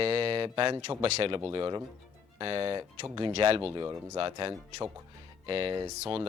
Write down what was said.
Ben çok başarılı buluyorum. Çok güncel buluyorum zaten. Çok son